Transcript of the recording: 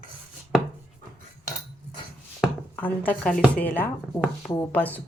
అంతా కలిసేలా ఉప్పు, పసుపు.